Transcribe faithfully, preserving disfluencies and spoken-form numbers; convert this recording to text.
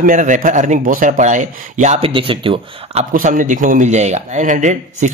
मेरा refer earning बहुत सारा पड़ा है, यहाँ पे देख सकते हो, आपको सामने देखने को मिल जाएगा nine hundred.